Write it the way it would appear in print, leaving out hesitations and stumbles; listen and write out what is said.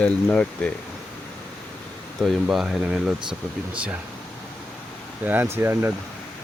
Del Norte. Ito yung bahay namin, Lods, sa probinsya. Yan si Arnold.